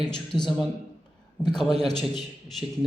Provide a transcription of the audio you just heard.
Çıktığı zaman bu bir kaba gerçek şeklinde.